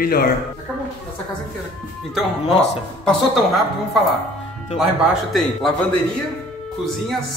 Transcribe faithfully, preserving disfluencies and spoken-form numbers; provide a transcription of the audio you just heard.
Melhor. Acabou, essa casa inteira. Então, Nossa. Ó, passou tão rápido, vamos falar. Então... Lá embaixo tem lavanderia, cozinha,